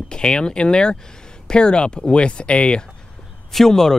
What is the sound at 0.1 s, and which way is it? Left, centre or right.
Speech, left.